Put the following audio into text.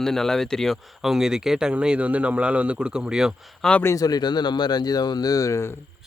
வந்து நல்லாவே தெரியும். அவங்க இது கேட்டாங்கன்னா இது வந்து நம்மளால் வந்து கொடுக்க முடியும் அப்படின்னு சொல்லிட்டு வந்து நம்ம ரஞ்சிதா வந்து.